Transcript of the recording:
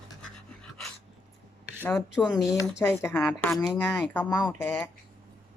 แล้วช่วงนี้ไม่ใช่จะหาทานง่ายๆข้าวเม่าแท้